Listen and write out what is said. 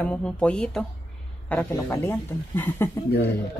Un pollito para que lo calienten. Gracias.